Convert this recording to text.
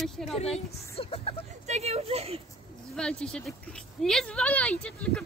Na środek. Takie już. Zwalcie się tak. Nie zwalajcie, tylko.